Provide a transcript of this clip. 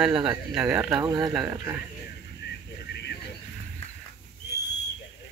La guerra, van a dar la guerra.